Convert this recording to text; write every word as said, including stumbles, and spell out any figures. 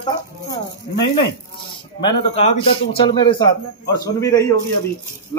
नहीं नहीं, मैंने तो कहा भी था तू चल मेरे साथ, और सुन भी रही होगी अभी।